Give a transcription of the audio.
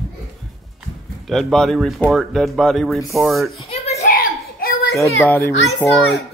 Dead body report, dead body report. It was him! It was him! Dead body report.